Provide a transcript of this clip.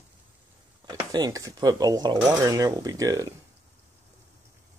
I think if you put a lot of water in there, we'll be good.